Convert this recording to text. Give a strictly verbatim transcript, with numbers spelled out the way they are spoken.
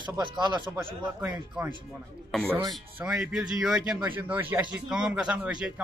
صُبحس کالس صُبحس یور کٕہٕنۍ کٕہٕنۍ چھُنہٕ وَنان۔ سٲنۍ سٲنۍ اپیٖل چھِ یِہوٚے کہِ نہ چھِ نہ چھِ اَسہِ ییٚتہِ کٲم گژھان، نہ چھِ ییٚتہِ۔